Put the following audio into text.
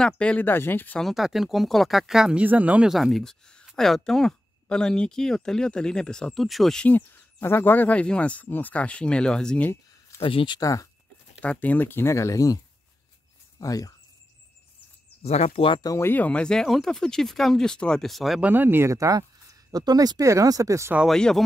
Na pele da gente, pessoal, não tá tendo como colocar camisa não, meus amigos. Aí, ó, tem uma bananinha aqui, outra ali, outra ali, né, pessoal? Tudo xoxinha. Mas agora vai vir umas caixinhas melhorzinhas aí pra gente tá tendo aqui, né, galerinha? Aí, ó. Os arapuá tão aí, ó. Mas é a única frutífera que não destrói, pessoal. É bananeira, tá? Eu tô na esperança, pessoal, aí, ó. Vou